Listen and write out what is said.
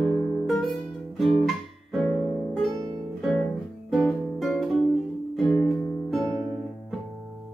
(no speech)